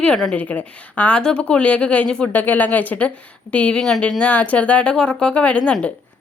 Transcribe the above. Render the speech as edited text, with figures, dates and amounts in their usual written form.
കണ്ടുകൊണ്ടിരിക്കണേ. ആദ്യം ഇപ്പോൾ കുളിയൊക്കെ കഴിഞ്ഞ് ഫുഡൊക്കെ എല്ലാം കഴിച്ചിട്ട് TV കണ്ടിരുന്ന് ചെറുതായിട്ടൊക്കെ ഉറക്കമൊക്കെ വരുന്നുണ്ട്.